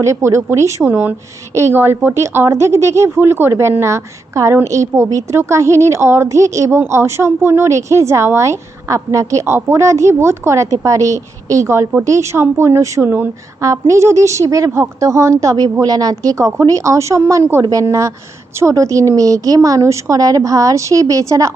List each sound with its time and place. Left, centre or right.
0.0 s a woman's voice: right
0.9 s a woman's voice: right
1.5 s a woman's voice: right
13.6 s a woman's voice: right